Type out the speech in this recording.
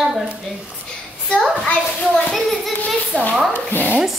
Friends. So, you want to listen my song? Yes.